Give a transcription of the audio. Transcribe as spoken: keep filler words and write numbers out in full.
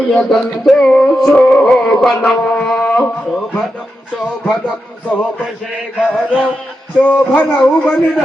యతంతో శోభనం. శోభనం శోభనం సోమశేఖర శోభనౌ.